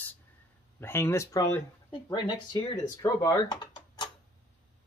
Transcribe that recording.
I'm gonna hang this probably, I think, right next here to this crowbar.